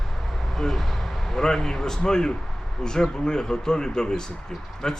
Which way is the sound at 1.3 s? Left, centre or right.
Centre.